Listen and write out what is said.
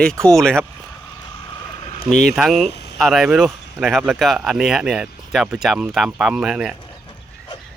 นี่คู่เลยครับ มีทั้งอะไรไม่รู้นะครับ แล้วก็อันนี้ฮะเนี่ยเจ้าประจำตามปั๊มนะฮะเนี่ย